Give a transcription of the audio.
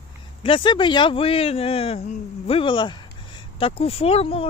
Для себе я вивела таку формулу.